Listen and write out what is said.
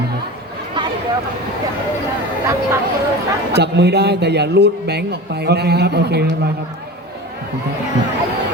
จับมือได้แต่อย่าลูดแบงค์ออกไปนะ โอเคครับ โอเคเรียบร้อยครับ ขอบคุณครับ